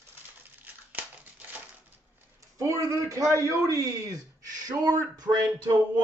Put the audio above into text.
For the Coyotes, short print to